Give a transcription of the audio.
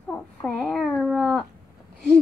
Not fair.